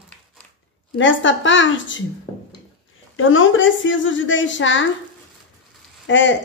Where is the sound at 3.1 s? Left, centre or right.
Left.